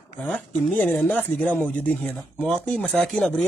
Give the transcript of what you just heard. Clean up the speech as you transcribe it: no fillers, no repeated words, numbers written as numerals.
كمية من الناس لقيناهم موجودين هنا، مواطنين مساكين ابرياء.